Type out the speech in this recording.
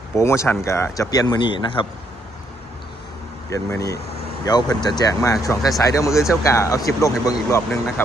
โปรโมชั่นก็จะเปลี่ยนมื้อนี้นะครับ เปลี่ยนมื้อนี้ เดี๋ยวเพิ่นจะแจ้งมาช่วงสายๆเดี๋ยวมื้ออื่นเซลกาเอาคลิปลงให้เบิ่งอีกรอบนึงนะครับ